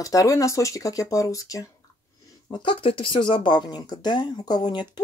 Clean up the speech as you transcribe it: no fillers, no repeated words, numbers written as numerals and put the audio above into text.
На второй носочке, как я по-русски. Вот как-то это все забавненько, да? У кого нет.